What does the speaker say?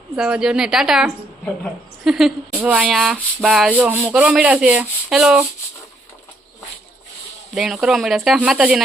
જવા દો ને, ટાટા. જો અહીંયા બા જો હમું કરવા મળ્યા છે. હેલો, દેણું કરવા મળ્યા છે કા માતાજીના.